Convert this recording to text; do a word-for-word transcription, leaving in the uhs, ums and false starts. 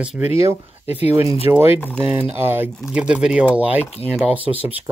This video. If you enjoyed, then uh, give the video a like and also subscribe.